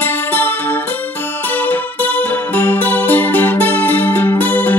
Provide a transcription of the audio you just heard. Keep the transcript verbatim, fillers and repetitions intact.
(no speech)